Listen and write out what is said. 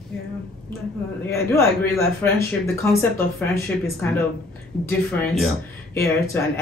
Yeah, definitely. I do agree that friendship, the concept of friendship is kind of different here to, and.